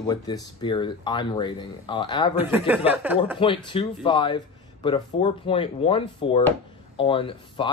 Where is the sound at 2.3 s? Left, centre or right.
Centre.